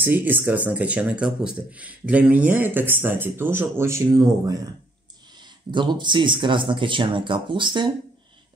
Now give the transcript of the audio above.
Из краснокочанной капусты. Для меня это, кстати, тоже очень новое. Голубцы из краснокочанной капусты.